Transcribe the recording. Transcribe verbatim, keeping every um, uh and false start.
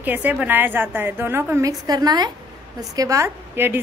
कैसे बनाया जाता है। दोनों को मिक्स करना है, उसके बाद ये।